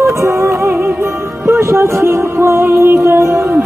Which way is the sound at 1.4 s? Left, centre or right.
Right.